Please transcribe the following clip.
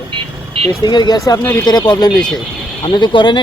টেস্টিংয়ের গ্যাসে আপনার ভিতরে প্রবলেম হয়েছে, আপনি তো করেন।